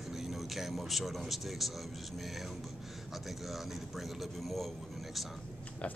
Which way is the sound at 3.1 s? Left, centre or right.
Centre.